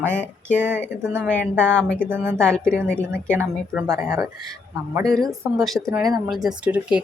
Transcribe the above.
അമ്മയ്ക്ക് ഇതൊന്നും വേണ്ട, അമ്മയ്ക്ക് ഇതൊന്നും താല്പര്യമൊന്നും ഇല്ലെന്നൊക്കെയാണ് അമ്മ എപ്പോഴും പറയാറ്. നമ്മുടെ ഒരു സന്തോഷത്തിന് വേണ്ടി നമ്മൾ ജസ്റ്റ് ഒരു കേക്ക്.